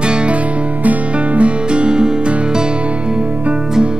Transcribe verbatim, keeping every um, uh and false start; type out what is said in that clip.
(no speech)